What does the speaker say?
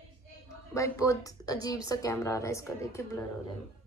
भाई बहुत अजीब सा कैमरा आ रहा है इसका, देखिए ब्लर हो रहा है।